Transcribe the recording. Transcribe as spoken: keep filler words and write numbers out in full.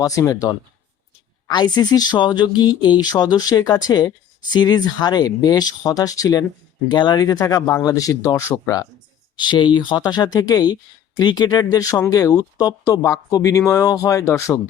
ওয়াসিমের দল। আইসিসির সহযোগী এই সদস্যের কাছে সিরিজ হারে বেশ হতাশ ছিলেন গ্যালারিতে থাকা বাংলাদেশি দর্শকরা। সেই হতাশা থেকেই ক্রিকেটারদের সঙ্গে উত্তপ্ত বাক্য বিনিময়ও হয় দর্শকদের।